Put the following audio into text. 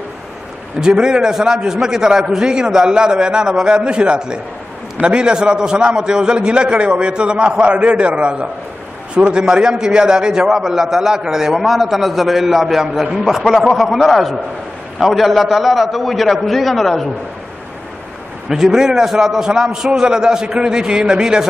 جبرئیل علیه السلام چې زمکه ته راکوزیږي نو د الله د وینا نه بغیر نشي راتلی. نبی علیه الصلوۃ والسلام ته یو ځل ګیله کړې و، ته زما خو ډېر ډېر راځه. سورته مریم کې بیا داغه جواب الله تعالی کړی دی، وما نتنزل الا بامر، موږ په خپل خوخه خو نه راځو، او چې الله تعالی راته وایي چې راکوزیږي نو راځو. نو جبرئیل علیه الصلوۃ والسلام څو ځله داسې کړی دي چې نبی علیه.